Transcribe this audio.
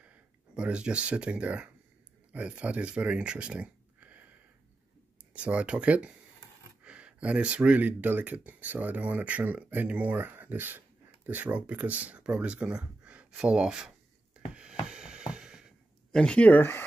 But it's just sitting there. I thought it's very interesting. So I took it, and it's really delicate, so I don't want to trim anymore this rock because probably it's gonna fall off. And here